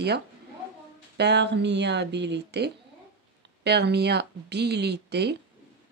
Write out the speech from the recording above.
Perméabilité. Perméabilité.